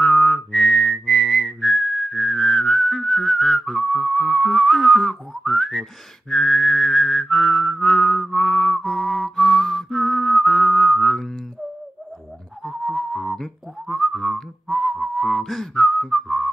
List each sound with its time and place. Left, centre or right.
0.0 s whistling: left
0.5 s whistling: centre
12.6 s whistling: centre